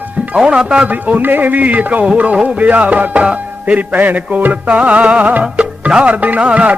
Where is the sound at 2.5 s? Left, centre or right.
Right.